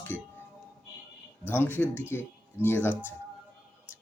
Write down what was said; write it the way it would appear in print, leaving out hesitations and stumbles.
ধ্বংসের দিকে নিয়ে যাচ্ছে।